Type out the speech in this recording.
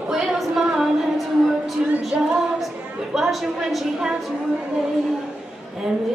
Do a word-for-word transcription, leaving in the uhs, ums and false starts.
Will's mom had to work two jobs. We'd watch her when she had to work late. And we.